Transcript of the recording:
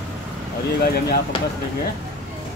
और ये गाइस हम यहाँ पर बस लेंगे।